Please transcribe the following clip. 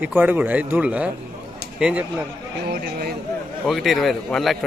ఈ కోడ కూడా దూడలా ఏం చెప్తున్నారు? 1.25, 1 lakh.